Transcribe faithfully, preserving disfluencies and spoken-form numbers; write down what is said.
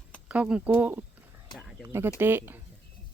เขากังโก้ แล้วก็เตะ